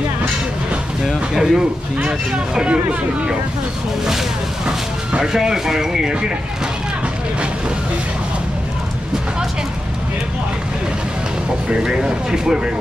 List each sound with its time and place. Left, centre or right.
1.4 s speech: centre
4.6 s speech: centre
11.8 s speech: centre